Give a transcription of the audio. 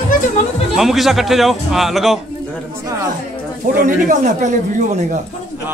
मामू के साथ इकट्ठे जाओ, हाँ लगाओ। फोटो नहीं निकालना, पहले वीडियो बनेगा।